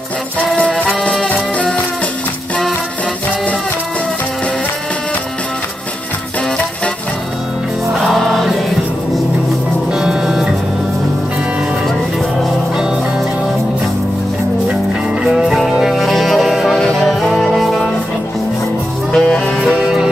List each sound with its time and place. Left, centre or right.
0.7 s music: centre
7.9 s music: centre
11.9 s music: centre
15.2 s music: centre
19.1 s music: centre